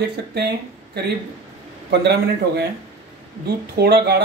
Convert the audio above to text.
देख सकते हैं करीब 15 मिनट हो गए हैं, दूध थोड़ा गाढ़ा।